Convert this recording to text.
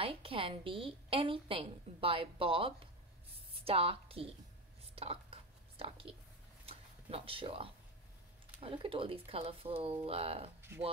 I Can Be Anything by Bob Starkey. Starkey. Not sure. Oh, look at all these colorful.